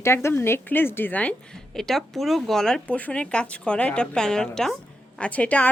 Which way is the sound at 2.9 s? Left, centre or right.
Left.